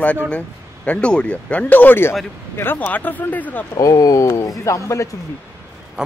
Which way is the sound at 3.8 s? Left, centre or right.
Left.